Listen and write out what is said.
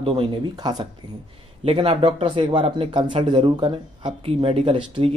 2 महीने भी खा सकते हैं। लेकिन आप डॉक्टर से एक बार अपने कंसल्ट ज़रूर करें आपकी मेडिकल हिस्ट्री।